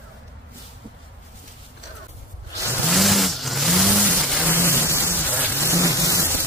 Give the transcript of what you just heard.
(no speech)